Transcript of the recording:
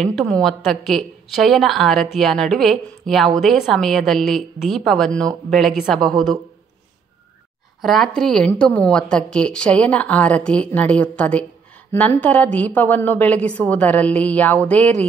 8:30ಕ್ಕೆ ಶಯನ ಆರತಿಯ ನಡುವೆ ಯಾವುದೇ ಸಮಯದಲ್ಲಿ ದೀಪವನ್ನು ಬೆಳಗಿಸಬಹುದು. ರಾತ್ರಿ 8:30ಕ್ಕೆ ಶಯನ ಆರತಿ ನಡೆಯುತ್ತದೆ. ನಂತರ ದೀಪವನ್ನು ಬೆಳಗಿಸುವುದರಲ್ಲಿ ಯಾವುದೇ.